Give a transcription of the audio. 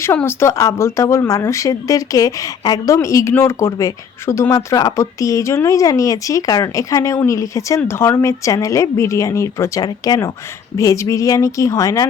সমস্ত আবোল তাবোল মানুষদেরকে একদম ইগনোর করবে। শুধুমাত্র আপত্তি এই জন্যই জানিয়েছি কারণ এখানে উনি লিখেছেন ধর্মের চ্যানেলে বিরিয়ানির প্রচার। কেন, ভেজ বিরিয়ানি কি হয় না?